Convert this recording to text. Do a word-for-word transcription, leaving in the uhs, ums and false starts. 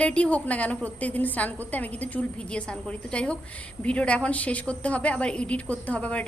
লেটই হোক না কেন প্রত্যেক দিন স্নান করতে আমি কিন্তু চুল ভিজিয়ে স্নান করি। তো যাই হোক, ভিডিওটা এখন শেষ করতে হবে, আবার এডিট করতে হবে, আবার।